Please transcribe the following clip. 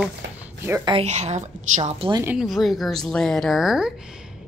Here I have Joplin and Ruger's litter.